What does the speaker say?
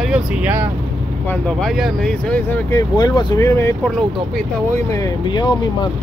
Y ya cuando vaya me dice, oye, ¿sabe qué? Vuelvo a subirme ahí por la autopista, voy y me llevo mi